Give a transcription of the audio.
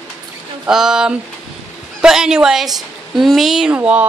But anyways, meanwhile.